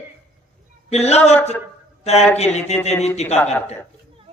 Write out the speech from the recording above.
पिल्लावर तयार केली, ते त्यांनी टीका करतात.